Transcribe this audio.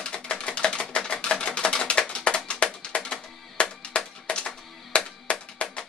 (no speech)